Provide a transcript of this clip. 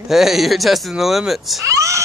Hey, you're testing the limits.